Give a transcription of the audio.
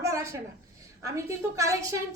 আসে না। আমি কিন্তু কালেকশন।